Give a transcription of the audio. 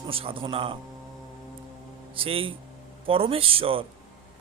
সাধনা, সেই পরমেশ্বর।